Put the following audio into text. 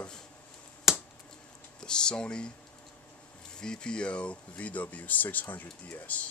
The Sony VPL VW600ES.